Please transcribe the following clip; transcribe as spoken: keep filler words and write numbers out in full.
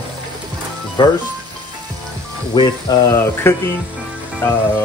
Versed with uh, cooking. Uh,